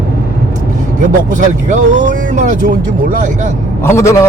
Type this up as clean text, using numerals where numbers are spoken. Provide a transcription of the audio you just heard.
이거 먹고 살기가 얼마나 좋은지 몰라, 이건. 아무데나.